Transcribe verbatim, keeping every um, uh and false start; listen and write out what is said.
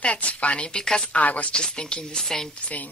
That's funny, because I was just thinking the same thing.